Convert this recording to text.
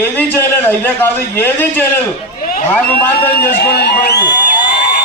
ఏదీ చేయలేదు, ఇదే కాదు ఏదీ చేయలేదు. ఆమె మాత్రం చేసుకొని వెళ్ళిపోయింది.